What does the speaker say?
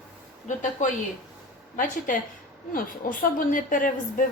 До такої, бачите, ну, особо не перевзбиваємо.